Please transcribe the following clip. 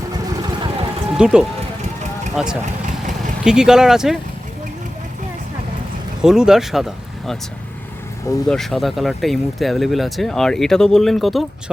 দুটো। আচ্ছা, কী কী কালার আছে? হলুদ আর সাদা। আচ্ছা, হলুদ আর সাদা কালারটা এই মুহূর্তে অ্যাভেলেবেল আছে। আর এটা তো বললেন কত?